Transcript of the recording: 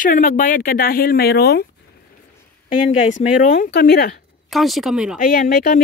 Sure na magbayad ka dahil mayroong, ayan guys, mayroong kamera. 監視カメラ。 Ayan, may camera.